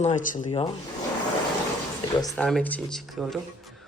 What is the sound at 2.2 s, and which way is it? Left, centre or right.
Speech, centre.